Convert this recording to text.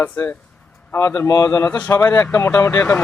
আছে, আমাদের মহাজন আছে, সবারই একটা মোটামুটি একটা।